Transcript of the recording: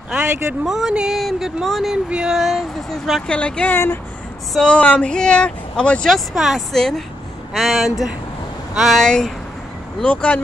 Hi, good morning viewers. This is Racquel again. So I'm here. I was just passing and I look on